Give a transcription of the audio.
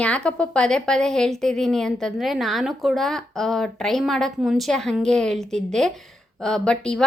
ಯಾಕಪ್ಪ ಪದೇ ಪದೇ ಹೇಳ್ತಿದ್ದೀನಿ ಅಂತಂದರೆ, ನಾನು ಕೂಡ ಟ್ರೈ ಮಾಡೋಕ್ಕೆ ಮುಂಚೆ ಹಾಗೆ ಹೇಳ್ತಿದ್ದೆ, ಬಟ್ ಇವಾಗ.